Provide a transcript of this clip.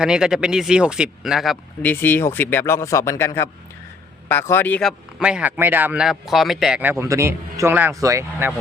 คันนี้ก็จะเป็น DC 60นะครับ DC 60 แบบรองกระสอบเหมือนกันครับ ปากคอดีครับ ไม่หักไม่ดำนะครับ คอไม่แตกนะครับผมตัวนี้ช่วงล่างสวยนะครับผม.